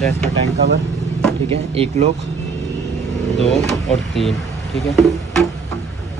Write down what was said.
इसका tank cover, ठीक है, एक लोग, 2 और 3, ठीक है।